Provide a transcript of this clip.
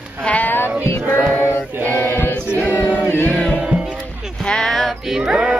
Happy birthday to you. Happy birthday.